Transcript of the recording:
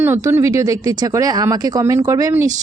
নতুন ভিডিও দেখতে ইচ্ছা করে আমাকে কমেন্ট করবে, আমি নিশ্চয়ই।